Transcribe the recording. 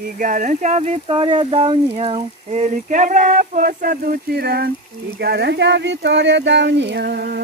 E garante a vitória da União. Ele quebra a força do tirano e garante a vitória da União.